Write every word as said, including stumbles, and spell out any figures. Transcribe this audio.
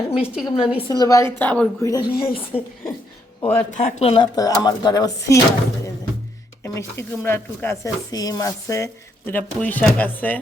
মিষ্টি কুমড়া নিয়েছিল বাড়িতে, আবার ঘুরে নিয়ে এসে ও আর থাকলো না। তো আমার ঘরে আবার সিম আছে, এই যে মিষ্টি কুমড়া টুক আছে, সিম আছে, দুটা পুঁই শাক আছে।